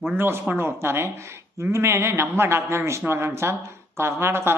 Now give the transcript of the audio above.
ಮುಂದುವರ್ಸ್ಕೊಂಡು ಹೋಗ್ತಾರೆ. ಇನ್ಮೇಲೆ ನಮ್ಮ ಡಾಕ್ಟರ್ ವಿಷ್ಣುವರ್ಧನ್ ಸರ್ ಕರ್ನಾಟಕ.